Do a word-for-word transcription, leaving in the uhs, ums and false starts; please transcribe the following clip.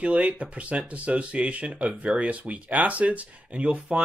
Calculate the percent dissociation of various weak acids, and you'll find